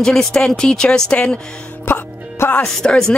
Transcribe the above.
Evangelists 10, teachers 10, pastors.